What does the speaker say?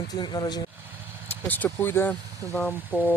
Na razie jeszcze pójdę Wam po.